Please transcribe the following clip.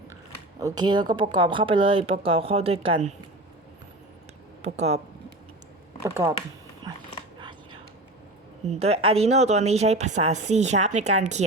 โอเค แล้วก็ประกอบเข้าไปเลย ประกอบเข้าด้วยกัน ประกอบ โดย Arduino ตัวนี้ใช้ภาษา C# ในการเขียน